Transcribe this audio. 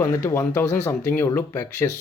വന്നിട്ട് 1000 സംതിങ്ങേ ഉള്ളൂ. പക്ഷേ